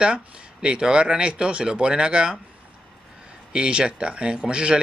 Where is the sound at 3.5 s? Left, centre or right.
Right.